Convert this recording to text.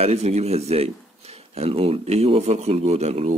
التعريف نجيبها إزاي؟ هنقول إيه هو فرق الجهد؟ هنقول.